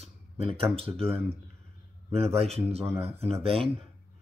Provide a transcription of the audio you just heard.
When it comes to doing renovations in a van.